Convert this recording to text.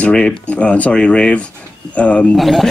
Rape, sorry, rave.